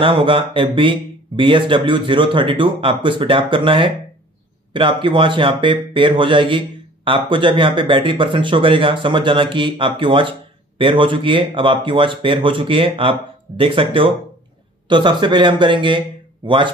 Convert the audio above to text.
नाम होगा FBBSW032। आपको इस पर टैप करना है। फिर आपकी वॉच यहाँ पे पेयर हो जाएगी। आपको जब यहाँ पे battery percent show करेगा समझ जाना कि आपकी वॉच पेयर हो चुकी है। अब आपकी वॉच पेयर हो चुकी है, आप देख सकते हो। तो सबसे पहले हम करेंगे वॉच।